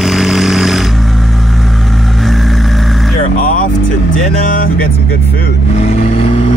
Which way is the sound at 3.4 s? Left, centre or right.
Left.